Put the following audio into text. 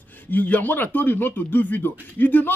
Your mother told you not to do video. You did not.